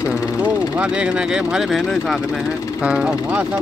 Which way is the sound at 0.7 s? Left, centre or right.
Centre.